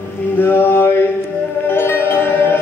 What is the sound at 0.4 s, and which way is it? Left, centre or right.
Mantra, left.